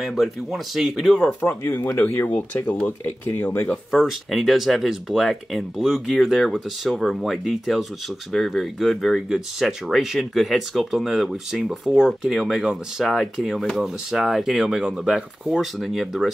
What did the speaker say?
But if you want to see, we do have our front viewing window here. We'll take a look at Kenny Omega first, and he does have his black and blue gear there with the silver and white details, which looks very, very good. Very good saturation. Good head sculpt on there that we've seen before. Kenny Omega on the side, Kenny Omega on the side, Kenny Omega on the back, of course, and then you have the rest